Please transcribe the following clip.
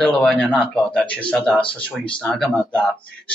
Delovanja NATO-a da će sada sa svojim snagama da